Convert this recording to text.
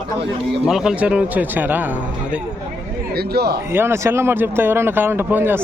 మొలకల చెరువు నుంచి వచ్చారా? అదే ఏమన్నా సెల్ నెంబర్ చెప్తా, ఎవరైనా కావాలంటే ఫోన్ చేస్తా.